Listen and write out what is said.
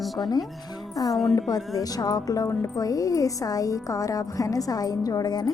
అనుకొని ఉండిపోతుంది. షాక్లో ఉండిపోయి సాయి కారు ఆపగానే సాయిని చూడగానే.